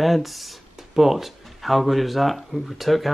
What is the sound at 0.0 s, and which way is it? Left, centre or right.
Speech, centre.